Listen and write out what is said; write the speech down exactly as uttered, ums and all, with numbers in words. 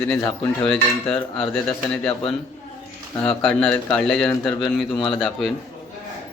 झाकून ठेवल्याच्यानंतर अर्ध्या तासाने ते आपण काढणार आहेत. काढल्याच्या नंतर पण मी तुम्हाला दाखवेन.